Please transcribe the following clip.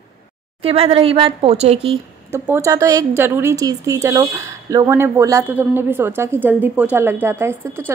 उसके बाद रही बात पोछे की, तो पोछा तो एक ज़रूरी चीज़ थी। चलो लोगों ने बोला तो तुमने भी सोचा कि जल्दी पोछा लग जाता है इससे, तो चलो।